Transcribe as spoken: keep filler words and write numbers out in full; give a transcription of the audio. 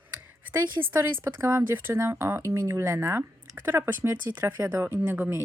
W tej historii spotkałam dziewczynę o imieniu Lena, która po śmierci trafia do innego miejsca.